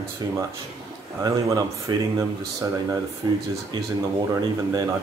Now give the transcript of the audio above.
Too much. Only when I'm feeding them, just so they know the food is in the water, and even then I